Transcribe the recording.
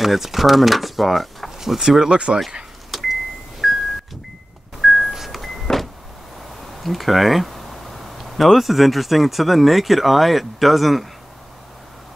In its permanent spot. Let's see what it looks like. Okay. Now this is interesting. To the naked eye, it doesn't